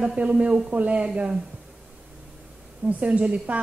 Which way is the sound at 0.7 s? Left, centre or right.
Right.